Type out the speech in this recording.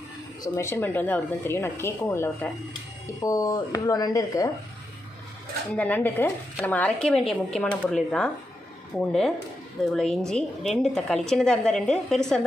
So measurement வந்து அவருக்கு தான் தெரியும், நான் கேட்கவும் இல்லை அவர்கிட்ட. இப்போது இவ்வளோ நண்டு இருக்குது. இந்த நண்டுக்கு நம்ம அரைக்க வேண்டிய முக்கியமான பொருள் இதுதான். பூண்டு, இவ்வளோ இஞ்சி, 2 தக்காளி, சின்னதாக இருந்தால் 2, பெருசாக இருந்தால்.